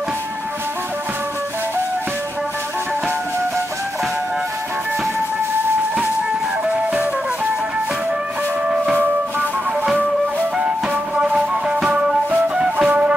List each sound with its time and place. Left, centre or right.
11.1 s music: right